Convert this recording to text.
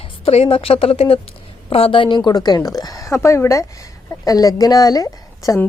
സ്ത്രീ നക്ഷത്രത്തിന് പ്രാധാന്യം കൊടുക്കേണ്ടത്. അപ്പോൾ ഇവിടെ ലഗ്നാല്.